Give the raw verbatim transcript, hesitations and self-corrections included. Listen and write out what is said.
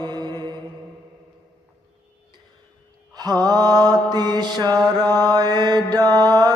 হাত ইশারায়।